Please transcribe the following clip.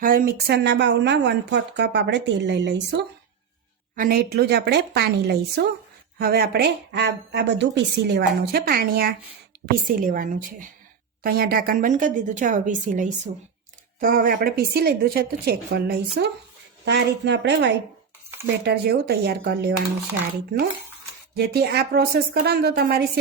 હવે મિક્સરના બાઉલમાં 1/4 કપ આપણે તેલ લઈ લઈશું અને એટલું જ આપણે પાણી લઈશું. હવે આપણે આ બધું પીસી લેવાનું છે, પાણી આ પીસી લેવાનું છે. તો અહીંયા ઢાંકણ બંધ કરી દીધું છે, હવે પીસી લઈશું. તો હવે આપણે પીસી લીધું છે, તો ચેક કરી લઈશું. તો આ રીતનું આપણે વ્હાઈટ બેટર જેવું તૈયાર કરી લેવાનું છે આ રીતનું, જેથી આ પ્રોસેસ કરો ને તો તમારી.